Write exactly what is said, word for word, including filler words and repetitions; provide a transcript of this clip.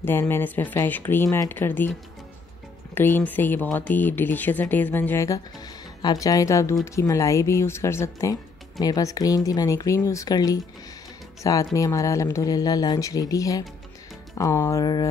Then मैंने इसमें fresh cream add कर दी। क्रीम से ये बहुत ही डिलीशियस सा टेस्ट बन जाएगा। आप चाहें तो आप दूध की मलाई भी यूज़ कर सकते हैं। मेरे पास क्रीम थी, मैंने क्रीम यूज़ कर ली। साथ में हमारा अल्हम्दुलिल्लाह लंच रेडी है। और।